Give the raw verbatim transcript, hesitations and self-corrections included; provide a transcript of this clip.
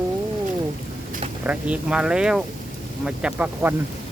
พระเอกมาแล้ว มาจับปลาควัน